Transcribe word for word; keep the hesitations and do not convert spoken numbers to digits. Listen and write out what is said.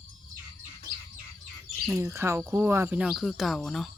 นี่ข้าวคั่วพี่น้องคือเก่าเนาะ